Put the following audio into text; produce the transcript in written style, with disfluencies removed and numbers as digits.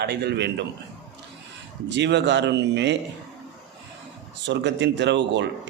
அடைதல் வேண்டும். ஜீவகாருண்யமே சொர்க்கத்தின் திறவுகோல்.